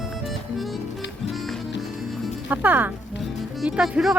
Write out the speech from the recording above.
아빠, 이따 들어갈.